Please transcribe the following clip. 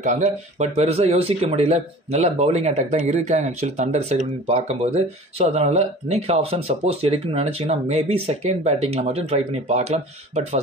இருக்காங்க. பட் பெருசாக யோசிக்க முடியல, நல்ல பவுலிங் அட்டாக் தான் இருக்காங்க actually Thunder side பார்க்கும்போது. ஸோ அதனால் நிக் ஹாப்சன் சப்போஸ் எடுக்கணும்னு நினச்சிங்கன்னா மேபி செகண்ட் பேட்டிங்கில் மட்டும் ட்ரை பண்ணி பார்க்கலாம். But first